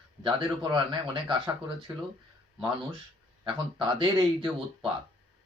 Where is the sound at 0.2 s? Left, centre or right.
Right.